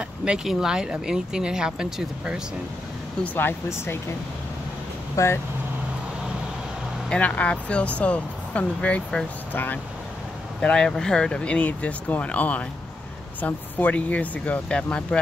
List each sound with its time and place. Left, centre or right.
0.0 s speech: centre
3.3 s speech: left
5.1 s speech: left
7.1 s speech: centre
10.6 s speech: centre